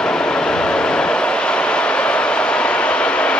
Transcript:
(no speech)